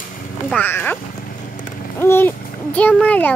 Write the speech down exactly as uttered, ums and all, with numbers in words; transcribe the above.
Да. Не, Джамаля.